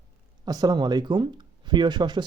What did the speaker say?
আসসালামু আলাইকুম প্রিয় ষষ্ঠ।